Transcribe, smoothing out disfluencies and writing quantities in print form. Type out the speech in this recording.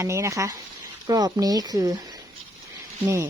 อันนี้นะคะ รอบนี้คือ นี่